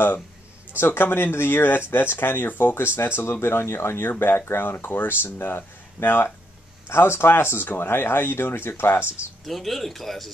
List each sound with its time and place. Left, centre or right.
0.7 s speech: left
3.2 s speech: left
9.4 s speech: centre